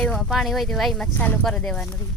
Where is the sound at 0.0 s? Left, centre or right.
Centre.